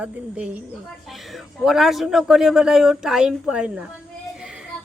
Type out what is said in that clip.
দিন দেই নেই, পড়াশুনো করে বেড়ায়, ও টাইম পায় না।